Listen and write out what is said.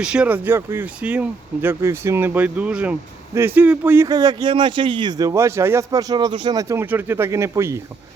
Ще раз дякую всім небайдужим. Де сів і поїхав, як я наче їздив, бачиш, а я з першого разу ще на цьому чорті так і не поїхав.